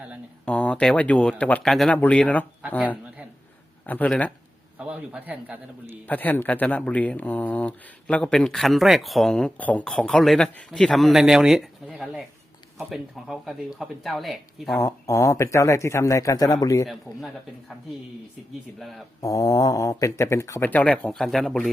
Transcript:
แล้วเนี่ย อ๋อแต่ว่าอยู่จังหวัดกาญจนบุรีนะเนาะ พระแท่นพระแท่น อำเภอเลยนะ เขาว่าอยู่พระแท่นกาญจนบุรี พระแท่นกาญจนบุรีอ๋อแล้วก็เป็นคันแรกของเขาเลยนะที่ทำในแนวนี้ ไม่ใช่คันแรกเขาเป็นของเขาก็ดีเขาเป็นเจ้าแรกที่ อ๋อ ทำ อ๋อเป็นเจ้าแรกที่ทำในกาญจนบุรี แต่ผมน่าจะเป็นคันที่10 20แล้วครับ อ๋ออ๋อเป็นแต่เป็นเขาเป็นเจ้าแรกของกาญจนบุรี